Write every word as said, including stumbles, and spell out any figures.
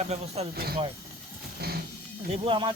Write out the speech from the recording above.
ব্যবস্থা যদি হয়, লেবু আমার।